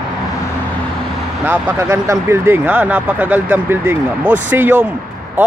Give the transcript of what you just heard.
Napakagandang building, ha? Napakagandang building. Museum.